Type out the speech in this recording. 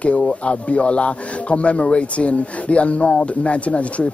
MKO Abiola, commemorating the annulled 1993.